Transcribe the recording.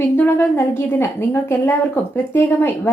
പിന്തുണകൾ നൽകിയതിന് നിങ്ങൾക്കെല്ലാവർക്കും പ്രത്യേകമായി.